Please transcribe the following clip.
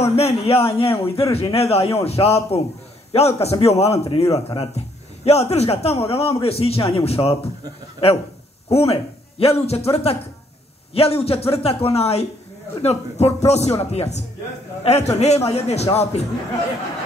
On meni, ja njemu i drži, ne da i on šapom. Ja kad sam bio malan trenirao karate. Ja drž ga tamo, ga vamo ga sićam njemu šapu. Evo, kume, je li u četvrtak onaj, no, prosio na pijaci? Eto, nema jedne šape.